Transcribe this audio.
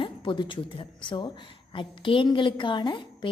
பொதுச்சூத்திரம். So அல்கேன்களுக்கான